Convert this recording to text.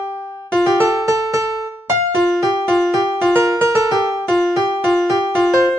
(no speech)